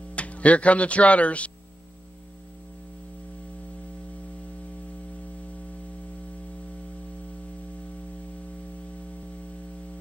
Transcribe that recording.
Here come the Trotters.